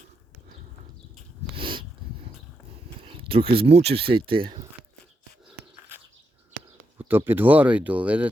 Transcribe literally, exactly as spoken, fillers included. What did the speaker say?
Трохи змучився йти. Ото під гору йду, видите?